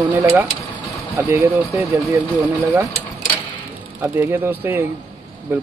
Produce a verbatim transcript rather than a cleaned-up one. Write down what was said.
होने लगा। अब देखिए दोस्तों ये जल्दी जल्दी होने लगा। अब देखिए दोस्तों ये।